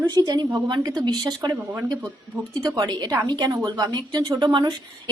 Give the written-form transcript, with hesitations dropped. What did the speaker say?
মানুষই জানি ভগবানকে তো বিশ্বাস করে, ভগবানকে ভক্তি তো করে, এটা আমি কেন বলবো? আমি একজন ছোট মানুষ।